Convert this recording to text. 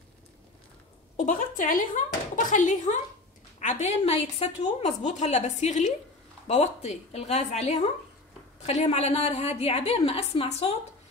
وبغطي عليهم وبخليهم عبين ما يتستووا مزبوط. هلا بس يغلي بوطي الغاز عليهم، بخليهم على نار هادية عبين ما اسمع صوت.